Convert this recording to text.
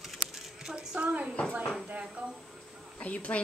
What song are you playing, Dackle? Are you playing?